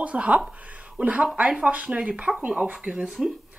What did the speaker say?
Hause habe und habe einfach schnell die Packung aufgerissen.